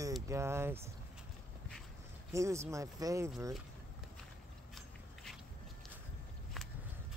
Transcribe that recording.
Guys, he was my favorite.